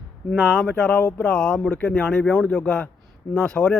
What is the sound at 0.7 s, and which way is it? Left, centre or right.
Speech, centre.